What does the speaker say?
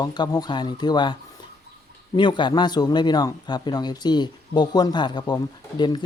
กับ65นี่ถือว่า มีโอกาสมาสูงเลยพี่น้องครับพี่น้อง FC บ่ควรพลาดครับผมเด่นคือ